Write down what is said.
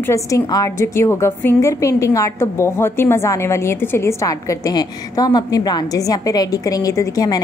Interesting art जो कि होगा finger painting art, तो बहुत ही मज़ा आने वाली है। तो चलिए स्टार्ट करते हैं। तो हम अपनी ब्रांचेस यहाँ पे रेडी करेंगे। तो देखिए मैंने